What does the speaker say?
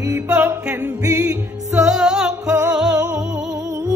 People can be so cold.